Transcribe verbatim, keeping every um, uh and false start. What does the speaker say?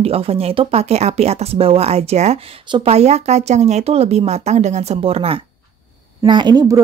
Di ovennya itu pakai api atas bawah aja supaya kacangnya itu lebih matang dengan sempurna. Nah, ini.